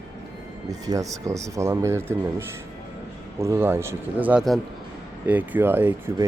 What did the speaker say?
Bir fiyat skalası falan belirtilmemiş. Burada da aynı şekilde. Zaten EQA, EQB.